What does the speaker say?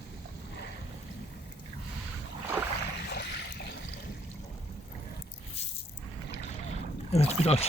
Evet, bir.